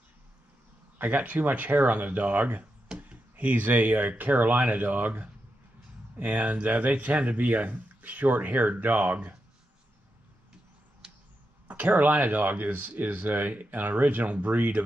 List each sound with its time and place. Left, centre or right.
0.9 s speech: right
11.6 s speech: right